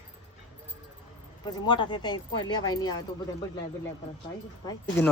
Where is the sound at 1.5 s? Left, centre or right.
Centre.